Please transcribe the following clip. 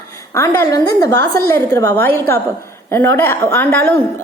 ஆண்டாள் வந்து இந்த வாசல்ல இருக்கிற வாயில் காப்பனோட ஆண்டாளும்.